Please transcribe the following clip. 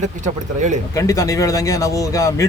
ಇಷ್ಟಪಡ್ತೀರಾ ಹೇಳಿ? ಖಂಡಿತ, ನೀವು ಹೇಳ್ದಂಗೆ ನಾವು ಈಗ.